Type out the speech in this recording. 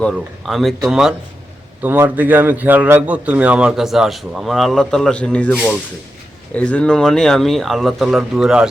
করো, আমি তোমার দিকে আমি খেয়াল রাখবো, তুমি আমার কাছে আসো। আমার আল্লাহ তাআলা সে নিজে বলছে। এই জন্য মানে আমি আল্লাহ তাআলার দুয়ারে।